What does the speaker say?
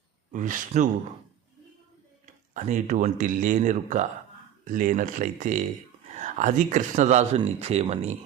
విష్ణువు అనేటువంటి లేనెరుక లేనట్లయితే అది కృష్ణదాసు నిశ్చయమని.